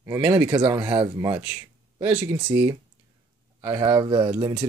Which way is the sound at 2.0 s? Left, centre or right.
Centre.